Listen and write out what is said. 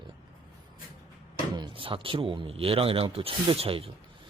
4kΩ. 얘랑 얘랑 또 1000배 차이죠.